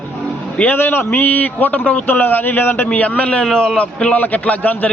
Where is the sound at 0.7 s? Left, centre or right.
Left.